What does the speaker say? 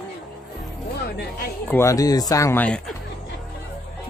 ครัวที่สร้างใหม่